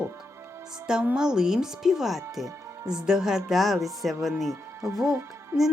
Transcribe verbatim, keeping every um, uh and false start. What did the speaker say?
Став малим співати. Здогадалися вони, вовк не.